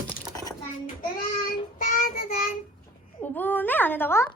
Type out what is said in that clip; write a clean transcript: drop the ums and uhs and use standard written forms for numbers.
딴따단 따다단. 오븐의 안에다가.